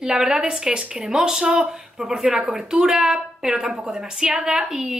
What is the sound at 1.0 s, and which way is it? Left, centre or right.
A woman's voice, centre.